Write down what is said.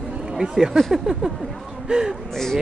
Vicio. Muy bien.